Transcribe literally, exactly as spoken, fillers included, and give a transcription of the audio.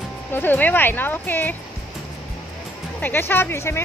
หนูถือไม่ไหวเนาะโอเค แต่ก็ชอบอยู่ใช่ไหม